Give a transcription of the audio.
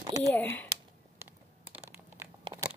Here.